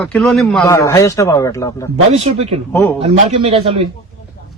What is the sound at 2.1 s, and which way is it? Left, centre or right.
Speech, right.